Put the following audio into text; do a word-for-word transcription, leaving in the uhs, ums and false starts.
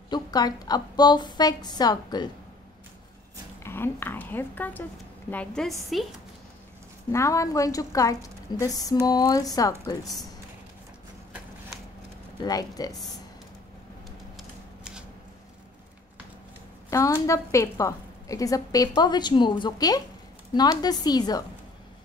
To cut a perfect circle. And I have cut it like this, see. Now I'm going to cut the small circles like this. Turn the paper. It is a paper which moves, okay? Not the scissor.